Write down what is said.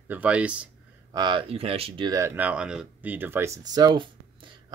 device. You can actually do that now on the device itself.